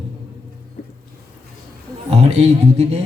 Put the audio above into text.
আর এই দুদিনে।